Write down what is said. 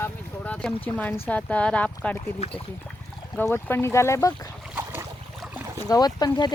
आमची माणसं आता राप काढतील तशी. गवत पण निघालाय बघ, गवत पण घ्या.